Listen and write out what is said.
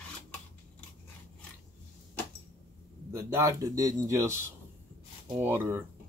The doctor didn't just order.